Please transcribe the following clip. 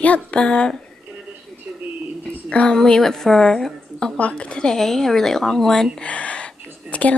Yep, we went for a walk today, a really long one, to get a